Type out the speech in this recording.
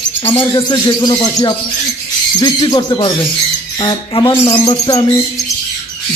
আমার কাছে যে কোনো পাখি আপনারা বিক্রি করতে পারবেন। আর আমার নাম্বারটা আমি